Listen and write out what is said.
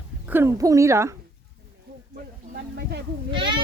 ขึ้นพรุ่งนี้เหรอ มันไม่ใช่พรุ่งนี้